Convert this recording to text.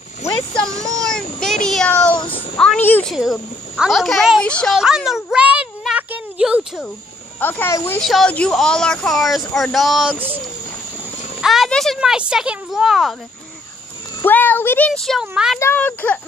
With some more videos on YouTube. On the red, we showed on the red knocking YouTube. Okay, we showed you all our cars, our dogs. This is my second vlog. Well, we didn't show my dog.